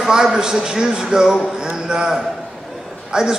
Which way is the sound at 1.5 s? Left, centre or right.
Right.